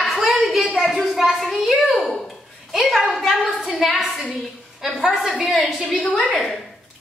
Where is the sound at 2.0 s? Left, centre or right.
Centre.